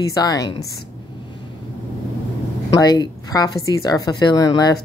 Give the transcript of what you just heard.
Signs. Like, prophecies are fulfilling left